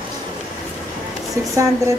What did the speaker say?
600.